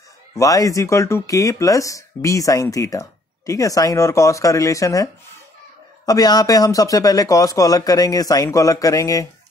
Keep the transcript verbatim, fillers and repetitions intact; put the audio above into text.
Y is equal to k plus b sine theta. ठीक है, sign और cos का रिलेशन है। अब यहाँ पे हम सबसे पहले कॉस को अलग करेंगे, साइन को अलग करेंगे।